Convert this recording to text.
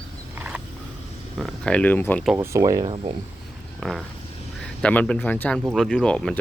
ใครลืมฝนตกซวยนะครับผม แต่มันเป็นฟังก์ชันพวกรถยุโรปมันจะ